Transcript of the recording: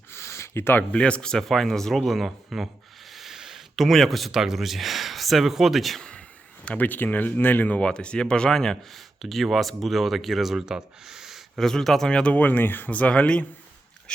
І так, блеск, все файно зроблено. Ну, тому якось отак, друзі. Все виходить, аби тільки не лінуватись. Є бажання, тоді у вас буде отакий результат. Результатом я довольний взагалі.